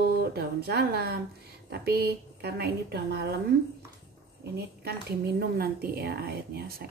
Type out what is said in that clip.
daun salam. Tapi karena ini udah malam, ini kan diminum nanti ya airnya. Saya